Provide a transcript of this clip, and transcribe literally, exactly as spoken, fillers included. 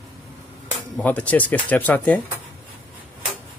बहुत अच्छे इसके स्टेप्स आते हैं।